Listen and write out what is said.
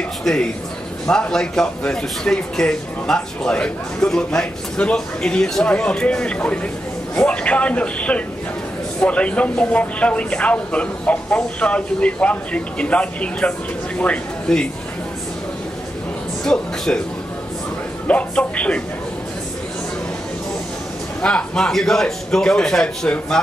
16. Mark Laycock versus Steve Kidd, match play. Good luck, mate. Good luck, idiots abroad. Serious quiz. What kind of soup was a #1 selling album on both sides of the Atlantic in 1973? B. Duck soup. Not duck soup. Ah, Mark. You got it. Goat's head soup, Mark.